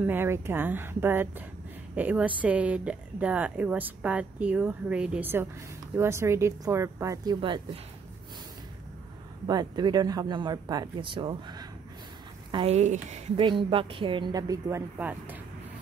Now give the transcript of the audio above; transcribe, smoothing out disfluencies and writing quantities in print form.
America, but it was said that it was patio ready, so it was ready for patio, but we don't have no more patio, so I bring back here in the big one pot.